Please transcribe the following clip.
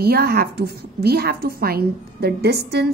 We have to find the distance.